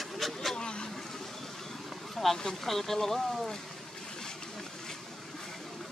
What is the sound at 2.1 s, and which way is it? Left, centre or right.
Speech, centre.